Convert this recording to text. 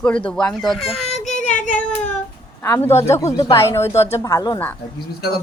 করে দেবো। আমি দরজা খুলতে পারি না, ওই দরজা ভালো না। কিসমিস।